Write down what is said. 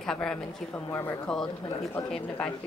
Cover them and keep them warm or cold when people came to buy food.